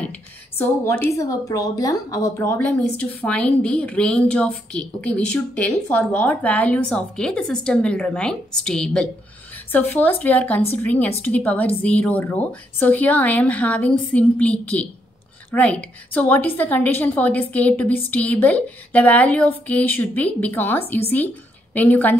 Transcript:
So what is our problem? Our problem is to find the range of k. Okay, we should tell for what values of k the system will remain stable. So first we are considering s to the power 0 row. So here I am having simply k. Right. So what is the condition for this k to be stable? The value of k should be, because you see, when you consider